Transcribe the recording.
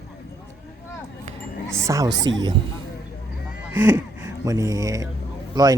24 มื้อนี้